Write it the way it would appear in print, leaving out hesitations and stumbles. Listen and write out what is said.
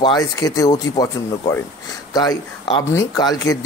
পায়েস খেতে অতি পছন্দ করেন। তাই আপনি কালকের